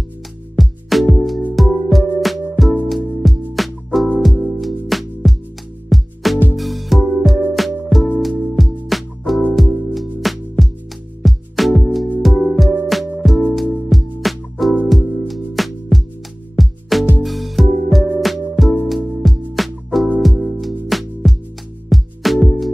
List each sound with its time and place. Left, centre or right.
0.6 s music: centre